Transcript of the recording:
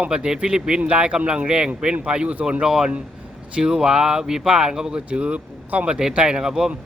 ประเทศฟิลิปปินส์ได้กำลังแรงเป็นพายุโซนร้อน ชื่อว่าวีพาก็คือชื่อของประเทศไทยนะครับผม